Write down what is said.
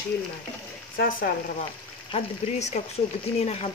Shiilmaayo, saasaa la rabaa. Hadda bariiska kusoo gedinaynaa.